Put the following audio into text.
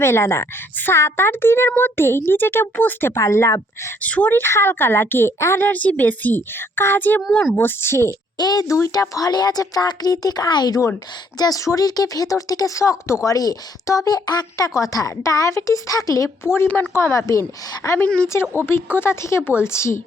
ঝামেলা না। 7-8 দিনের মধ্যেই নিজেকে বুঝতে পারলাম, শরীর হালকা লাগে, এনার্জি বেশি, কাজে মন বসছে। এই দুইটা ফলে আছে প্রাকৃতিক আয়রন, যা শরীরকে ভেতর থেকে শক্ত করে। তবে একটা কথা, ডায়াবেটিস থাকলে পরিমাণ কমাবেন। আমি নিজের অভিজ্ঞতা থেকে বলছি।